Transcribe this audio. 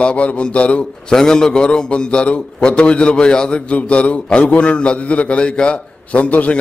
లాభాలు పొందుతారు. సంఘంలో గౌరవం పొందుతారు. కొత్త విద్యలపై ఆసక్తి చూపుతారు. అనుకోనటువంటి అతిథుల కలయిక సంతోషం.